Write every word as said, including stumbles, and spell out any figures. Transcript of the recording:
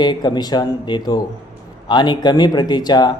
Commission देतो आणि कमी प्रतीच्या.